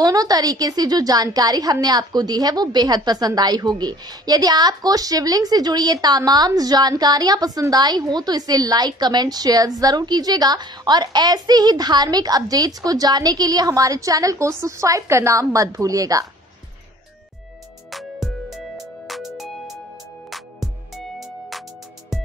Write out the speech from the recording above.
दोनों तरीके से जो जानकारी हमने आपको दी है वो बेहद पसंद आई होगी। यदि आपको शिवलिंग से जुड़ी ये तमाम जानकारियां पसंद आई हो तो इसे like, comment, share जरूर कीजिएगा और ऐसे ही धार्मिक अपडेट्स को जानने के लिए हमारे चैनल को सब्सक्राइब करना मत भूलिएगा।